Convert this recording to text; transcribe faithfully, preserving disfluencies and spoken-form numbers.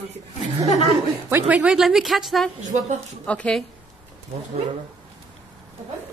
Wait, wait, wait, let me catch that. Je vois pas. Okay. Montre là.